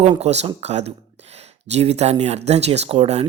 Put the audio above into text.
కోసం కాదు, జీవితాన్ని అర్థం చేసుకోవడానికి.